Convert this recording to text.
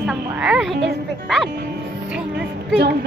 Somewhere is Big Ben. Famous Big